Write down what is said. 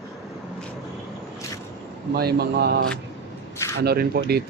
May mga ano rin po dito.